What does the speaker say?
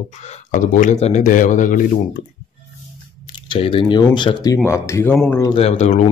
അതുപോലെ തന്നെ ദേവതകളിലുമുണ്ട്. ചൈതന്യവും ശക്തിയും അധികമുള്ള ദേവതകളും.